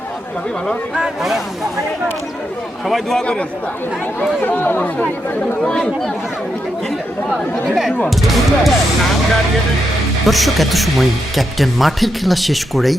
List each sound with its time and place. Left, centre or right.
0.9 s speech: centre
2.8 s speech: centre
4.4 s speech: left
5.6 s speech: centre
8.1 s speech: centre
10.2 s speech: centre